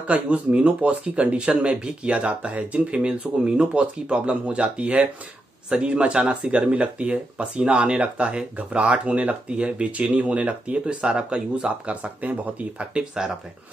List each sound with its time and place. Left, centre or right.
0.0 s speech: right
12.9 s speech: centre